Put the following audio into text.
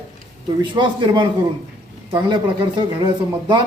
तो विश्वास निर्माण करून चांगल्या प्रकारचं घड्याळाचं मतदान.